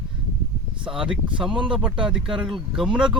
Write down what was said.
ಅದಕ್ಕೆ ಸಂಬಂಧಪಟ್ಟ ಅಧಿಕಾರಿಗಳ ಗಮನಕ್ಕೂ.